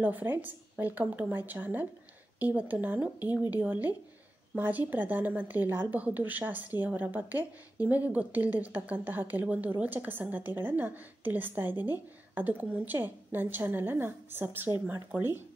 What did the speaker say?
Hello friends, welcome to my channel. ಇವತ್ತು ನಾನು ಈ ವಿಡಿಯೋಲ್ಲಿ ಮಾಜಿ ಪ್ರಧಾನಮಂತ್ರಿ ಲಾಲ್ ಬಹದ್ದೂರ್ ಶಾಸ್ತ್ರಿಯವರ ಬಗ್ಗೆ ನಿಮಗೆ ಗೊತ್ತಿಲ್ಲದಿರ್ತಕ್ಕಂತಹ ಕೆಲವೊಂದು ರೋಚಕ ಸಂಗತಿಗಳನ್ನು ತಿಳಿಸ್ತಾ ಇದ್ದೀನಿ. ಅದಕ್ಕೂ ಮುಂಚೆ ನನ್ನ ಚಾನಲನ್ನು ಸಬ್ಸ್ಕ್ರೈಬ್ ಮಾಡ್ಕೊಳ್ಳಿ.